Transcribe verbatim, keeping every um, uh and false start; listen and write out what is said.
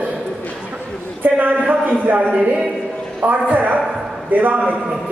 Temel hak ihlalleri artarak devam etmektedir.